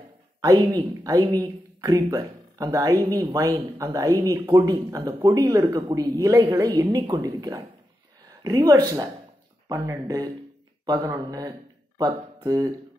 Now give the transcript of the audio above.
IV creeper, அந்த IV wine, அந்த IV கொடி, அந்த கொடியில் இருக்கக்கூடிய இலைகளை எண்ணிக்கொண்டிருக்கிறாள். ரிவர்ஸில் 12, 11, 10.